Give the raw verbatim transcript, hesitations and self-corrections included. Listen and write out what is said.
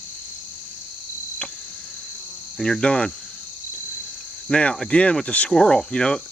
And you're done. Now, again, with the squirrel, you know,